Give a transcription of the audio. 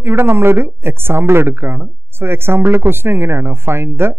ഇവിടെ നമ്മളൊരു എക്സാമ്പിൾ എടുക്കുകയാണ്. സോ എക്സാമ്പിളിലെ ക്വസ്റ്റ്യൻ എങ്ങനെയാണ്? Find the